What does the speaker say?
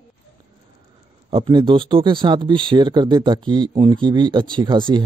अपने दोस्तों के साथ भी शेयर कर दे ताकि उनकी भी अच्छी खासी।